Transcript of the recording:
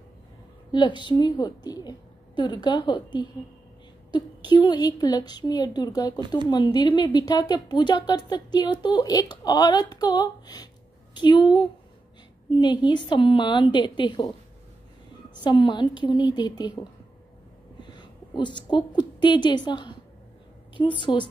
लक्ष्मी होती है, दुर्गा होती है, तो क्यों एक लक्ष्मी और दुर्गा को तुम मंदिर में बिठा के पूजा कर सकती हो, तो एक औरत को क्यों नहीं सम्मान देते हो? सम्मान क्यों नहीं देते हो? उसको कुत्ते जैसा क्यों सोच?